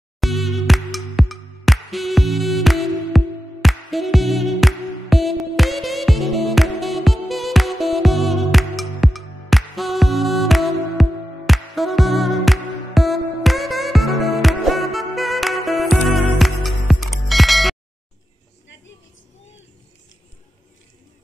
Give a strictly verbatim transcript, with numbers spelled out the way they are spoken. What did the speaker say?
Nadim, it's cold.